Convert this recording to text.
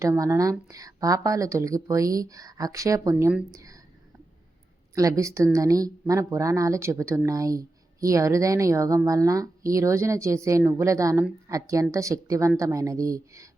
వలన పాపాలు తొలగిపోయి అక్షయ పుణ్యం లభిస్తుందని మన పురాణాలు చెబుతున్నాయి. ఈ అరుదైన యోగం వలన ఈ రోజున చేసే నువ్వుల దానం అత్యంత శక్తివంతమైనది.